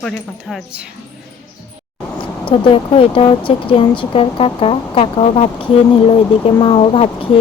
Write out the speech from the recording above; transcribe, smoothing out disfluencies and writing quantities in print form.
পরে কথা হচ্ছে। তো দেখো এটা হচ্ছে ক্রিয়াংশিকার কাকা, কাকাও ভাত খেয়ে নিল, এদিকে মাও ভাত খেয়ে।